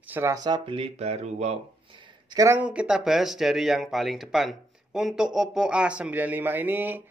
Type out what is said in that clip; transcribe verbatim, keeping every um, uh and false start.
Serasa beli baru, wow. Sekarang kita bahas dari yang paling depan. Untuk Oppo A sembilan lima ini.